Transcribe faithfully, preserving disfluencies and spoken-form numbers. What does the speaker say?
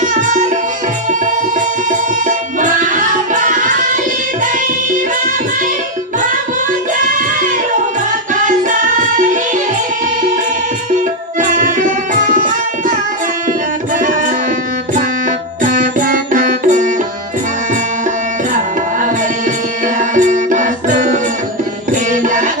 మా పాలి దైవమై మము చేరుమొకసారి. రావయ్యా కస్తూరి తిలక.